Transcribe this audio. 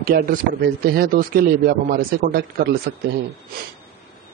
के एड्रेस पर भेजते हैं, तो उसके लिए भी आप हमारे से कॉन्टैक्ट कर ले सकते हैं।